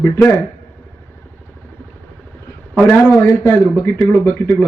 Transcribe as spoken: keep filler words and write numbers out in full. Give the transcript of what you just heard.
ಬಿಟ್ರೆ ಅವ್ರು ಯಾರೋ ಹೇಳ್ತಾ ಇದ್ರು ಬಕೆಟ್ಗಳು ಬಕೆಟ್ಗಳು.